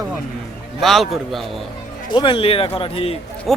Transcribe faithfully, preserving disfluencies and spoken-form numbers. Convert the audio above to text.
বাল করবে আমার। ওপেনলি এটা করা ঠিক। ও।